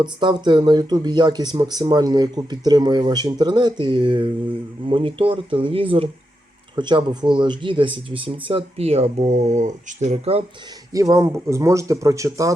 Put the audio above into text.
От ставте на Ютубі якість максимальну, яку підтримує ваш інтернет, і монітор, телевізор, хоча б Full HD, 1080p або 4K, і вам зможете прочитати.